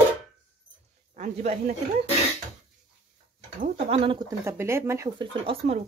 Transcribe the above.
عندي بقى هنا كده اهو، طبعا أنا كنت متبلاه بملح وفلفل اسمر.